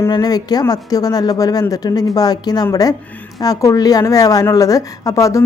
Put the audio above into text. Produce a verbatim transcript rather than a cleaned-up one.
തന്നെ വെക്കുക. മത്തിയൊക്കെ നല്ലപോലെ വെന്തിട്ടുണ്ട്. ഇനി ബാക്കി നമ്മുടെ കൊള്ളിയാണ് വേവാനുള്ളത്. അപ്പോൾ അതും.